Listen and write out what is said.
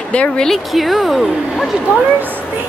They're really cute. $100?